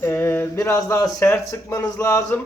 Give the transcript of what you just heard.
Biraz daha sert sıkmanız lazım.